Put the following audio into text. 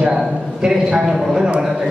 3 años por lo menos.